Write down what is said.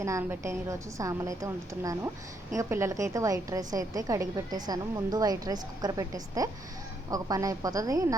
నానబెట్టాను. ఈరోజు సామలు అయితే వండుతున్నాను. ఇంకా పిల్లలకైతే వైట్ రైస్ అయితే కడిగి పెట్టేశాను. ముందు white rice cooker పెట్టేస్తే ఒక పని అయిపోతుంది.